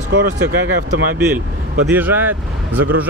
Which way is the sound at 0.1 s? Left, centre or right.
Right.